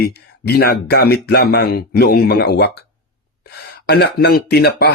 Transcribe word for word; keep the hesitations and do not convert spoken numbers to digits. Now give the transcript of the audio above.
Ginagamit lamang noong mga uwak. Anak ng tinapa.